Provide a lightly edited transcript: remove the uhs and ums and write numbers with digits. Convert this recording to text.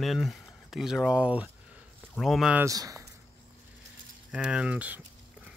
In. These are all Romas, and